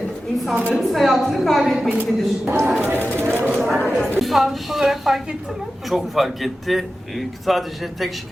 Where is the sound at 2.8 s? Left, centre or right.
Right.